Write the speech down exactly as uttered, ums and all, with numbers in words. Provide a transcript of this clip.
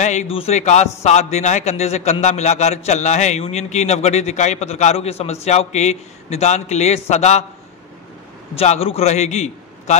एक दूसरे का साथ देना है, कंधे से कंधा मिलाकर चलना है। यूनियन की नवगठित इकाई पत्रकारों की समस्याओं के निदान के लिए सदा जागरूक रहेगी।